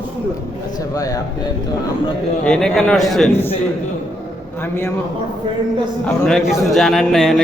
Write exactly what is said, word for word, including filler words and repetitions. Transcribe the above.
আচ্ছা ভাই, আপনি তো আমরা তো এনে কেন আসছেন? আমি আমার আপনারা কিছু জানেন না এনে।